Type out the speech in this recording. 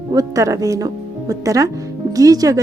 ಉತ್ತರವೇನು? ಉತ್ತರ: ಗೀಜಗ.